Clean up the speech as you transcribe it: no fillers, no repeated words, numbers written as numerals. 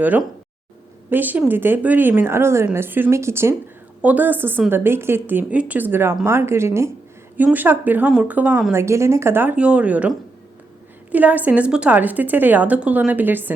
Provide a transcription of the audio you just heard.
Ve şimdi de böreğimin aralarına sürmek için oda ısısında beklettiğim 300 gram margarini yumuşak bir hamur kıvamına gelene kadar yoğuruyorum. Dilerseniz bu tarifte tereyağı da kullanabilirsiniz.